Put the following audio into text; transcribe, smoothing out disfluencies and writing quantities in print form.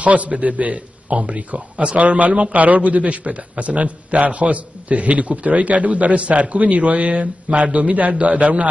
درخواست بده به آمریکا. از قرار معلوم هم قرار بوده بهش بدن. مثلا درخواست هلیکوپترهایی کرده بود برای سرکوب نیروهای مردمی در درون.